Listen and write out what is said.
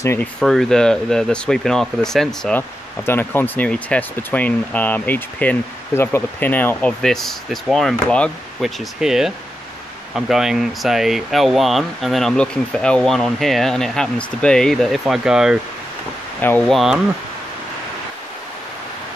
Through the sweeping arc of the sensor, I've done a continuity test between each pin, because I've got the pin out of this wiring plug, which is here. I'm going, say, L1, and then I'm looking for L1 on here, and it happens to be that if I go L1,